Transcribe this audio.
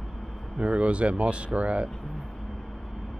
There goes that muskrat.